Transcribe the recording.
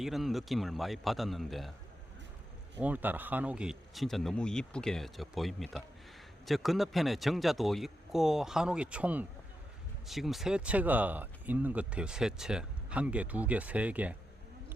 이런 느낌을 많이 받았는데 오늘따라 한옥이 진짜 너무 이쁘게 보입니다. 저 건너편에 정자도 있고 한옥이 총 지금 세 채가 있는 것 같아요. 세 채. 한 개, 두 개, 세 개.